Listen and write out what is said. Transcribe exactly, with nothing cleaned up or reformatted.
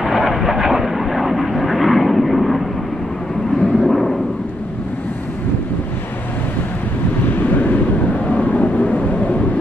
(no speech)